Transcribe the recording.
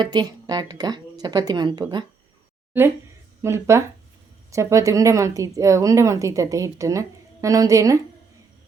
ಚಪಾತಿ ಲಾಟ್ಗ ಚಪಾತಿ ಮನ್ಪುಗ. ಮುಲ್ಪ ಚಪಾತಿ ಉಂಡೆ ಮಲ್ತಿತ್ತತೆ ಹಿಟ್ಟನ್ನು. ನಾನೊಂದೇನು.